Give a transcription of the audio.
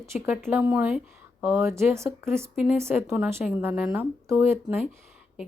चिकटल्यामुळे जे असं क्रिस्पीनेस येतो ना शेंगदाण्यांना, तो येत नाही.